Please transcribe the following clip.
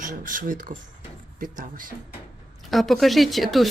Швидко впітався. А покажіть ту.